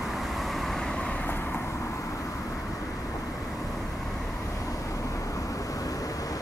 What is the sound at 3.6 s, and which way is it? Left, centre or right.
Vehicle, centre.